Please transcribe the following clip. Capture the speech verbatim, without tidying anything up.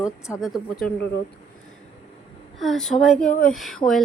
রোদ, ছাদে তো প্রচণ্ড রোদ। হ্যাঁ, সবাইকে ওয়েল।